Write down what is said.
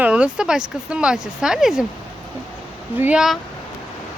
Orası da başkasının bahçesi anneciğim. Rüya.